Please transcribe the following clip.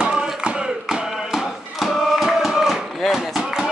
You hearing this?